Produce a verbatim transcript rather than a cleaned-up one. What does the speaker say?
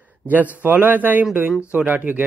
Just follow as I am doing so that you get